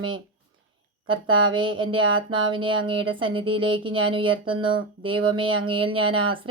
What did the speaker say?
കർത്താവേ, എന്റെ ആത്മാവിനെ അങ്ങയുടെ സന്നിധിയിലേക്ക് ഞാൻ ഉയർത്തുന്നു. ദൈവമേ, അങ്ങയിൽ ഞാൻ.